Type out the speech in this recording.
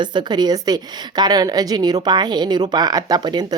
खरी असते. कारण जी निरूपा आहे, निरूपा आत्तापर्यंत.